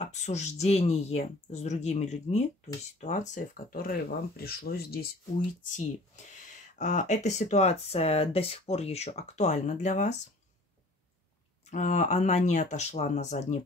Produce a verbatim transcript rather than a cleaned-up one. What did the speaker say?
обсуждение с другими людьми той ситуации, в которой вам пришлось здесь уйти. Эта ситуация до сих пор еще актуальна для вас. Она не отошла на задний